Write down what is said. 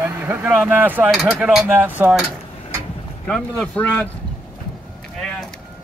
And you hook it on that side, hook it on that side, come to the front, and